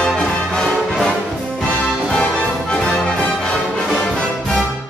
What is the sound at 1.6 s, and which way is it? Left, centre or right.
Music, centre.